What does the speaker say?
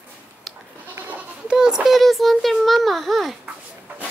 Those babies want their mama, huh?